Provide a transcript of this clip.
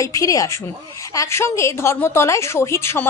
ফিরে আসুন। একসঙ্গে ধর্মতলায় শহীদ।